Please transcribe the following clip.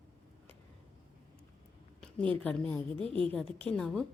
ನೀರು ಕಡಿಮೆ ಆಗಿದೆ. ಈಗ ಅದಕ್ಕೆ ನಾವು.